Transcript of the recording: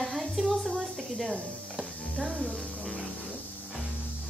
配置もすごい素敵だよね。暖炉とかもあるよ。